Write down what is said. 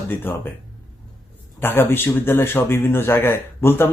দিতে হবে। ঢাকা বিশ্ববিদ্যালয় সহ বিভিন্ন জায়গায় বলতাম।